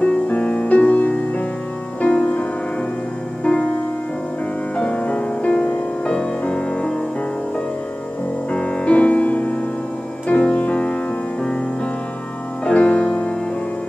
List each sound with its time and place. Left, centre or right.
0.0 s music: left
3.4 s music: left
4.7 s music: left
8.5 s music: left
12.6 s music: left